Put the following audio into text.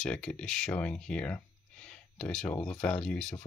Circuit is showing here. Those are all the values of